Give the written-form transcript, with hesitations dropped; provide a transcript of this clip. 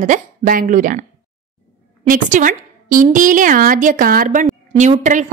ബാംഗ്ലൂരാണ്. Next one, ഇന്ത്യയിലെ ആദ്യ carbon neutral